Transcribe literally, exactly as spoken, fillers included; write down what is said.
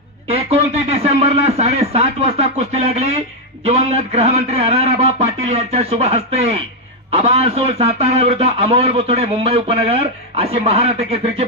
एकोणतीस डिसेंबरला साडेसात वाजता कुस्ती लागली. दिवंगत गृहमंत्री आर आर आबा पाटील यांच्या शुभ हस्ते आबासूळ सातारा विरुद्ध अमोल बोतडे मुंबई उपनगर अशी महाराष्ट्र केसरीची.